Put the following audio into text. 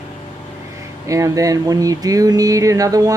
And then when you do need another one,